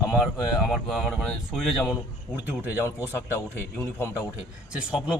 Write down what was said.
আমার মানে শরীরে যেমন উর্দি উঠে, যেমন পোশাকটা ওঠে, ইউনিফর্মটা ওঠে, সে স্বপ্ন।